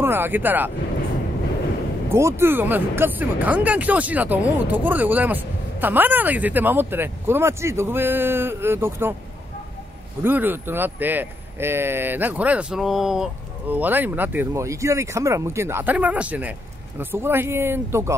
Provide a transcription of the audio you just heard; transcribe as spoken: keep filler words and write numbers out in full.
ロナ明けたら GoTo がまだ復活してもガンガン来てほしいなと思うところでございます。ただマナーだけ絶対守ってね、この街独独特のルールってのがあって、えー、なんかこの間その話題にもなったけども、いきなりカメラ向けるの当たり前の話でね、あのそこら辺とか。